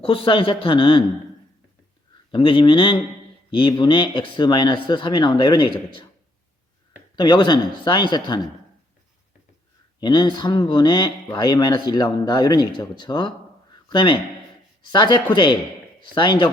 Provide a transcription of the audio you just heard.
코사인 세타는 넘겨지면은 2분의 x 마이너스 3이 나온다. 이런 얘기죠. 그쵸? 그럼 여기서는 사인 세타는 얘는 3분의 y 마이너스 1 나온다. 이런 얘기죠. 그쵸? 그 다음에 사제코제일 사인 제곱.